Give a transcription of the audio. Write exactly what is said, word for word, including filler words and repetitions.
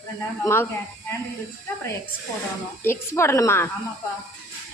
மவுத் handle வச்சுட்டு அப்புறம் X போடணும். எக்ஸ் போடணுமா? ஆமாப்பா.